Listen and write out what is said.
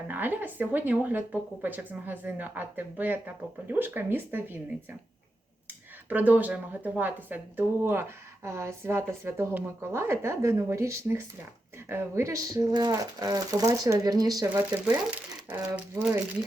Каналі. Сьогодні огляд покупочок з магазину АТБ та Попелюшка міста Вінниця. Продовжуємо готуватися до свята Святого Миколая та до новорічних свят. Вирішила, побачила, вірніше, в АТБ в їх.